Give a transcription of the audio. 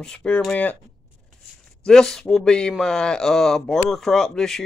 Spearmint. This will be my barter crop this year.